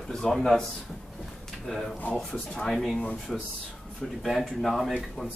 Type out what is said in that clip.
Besonders auch fürs Timing und für die Banddynamik und.